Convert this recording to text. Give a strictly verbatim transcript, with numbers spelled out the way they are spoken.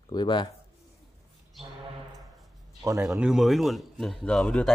Của bê ba. Con này còn như mới luôn. Này, giờ mới đưa tay.